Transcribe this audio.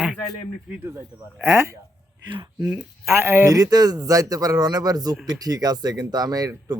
চাইলে এমনি ফ্রিতে যাইতে পারে। হ্যাঁ? ফ্রিতে যাইতে পারে রনেবার যুক্তি ঠিক আছে, কিন্তু আমি একটু।